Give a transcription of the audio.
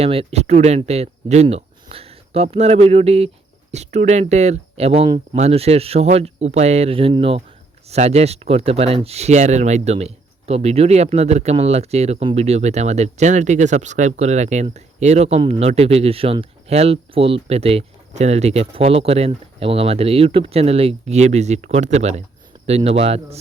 স্টুডেন্টের জন্য। তো আপনারা ভিডিওটি স্টুডেন্টের এবং মানুষের সহজ উপায়ের জন্য সাজেস্ট করতে পারেন শেয়ারের মাধ্যমে। তো ভিডিওটি আপনাদের কেমন লাগছে? এরকম ভিডিও পেতে আমাদের চ্যানেলটিকে সাবস্ক্রাইব করে রাখেন। এরকম নোটিফিকেশন হেল্পফুল পেতে চ্যানেলটিকে ফলো করেন এবং আমাদের ইউটিউব চ্যানেলে গিয়ে ভিজিট করতে পারেন। ধন্যবাদ।